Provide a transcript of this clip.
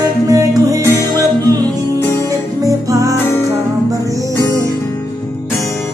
නෑ කොහේවත් ඉන්නෙත් මේ පාළු කාමරේ.